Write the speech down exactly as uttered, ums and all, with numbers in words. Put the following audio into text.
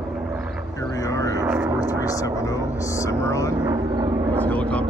Here we are at four three seven oh Cimarron with helicopter.